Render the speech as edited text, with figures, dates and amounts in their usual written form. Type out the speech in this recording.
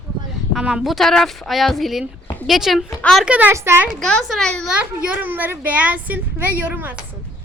Aman bu taraf Ayazgil'in. Geçin. Arkadaşlar, Galatasaraylılar yorumları beğensin ve yorum atsın.